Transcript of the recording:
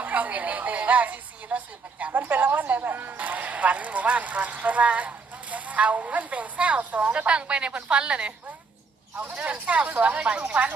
เลขลาว 44 เราซื้อประจำ มันเป็นรางวัลใดแม่ ฝันหมู่บ้านก่อน เพิ่นว่า เอาเงินแบงค์ 20 สอง จะตั้งไปในเพิ่นฟันแล้วเนี่ย เอาเงินแบงค์ 20 สองใบ ฟัน